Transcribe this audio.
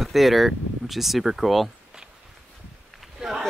The theater, which is super cool.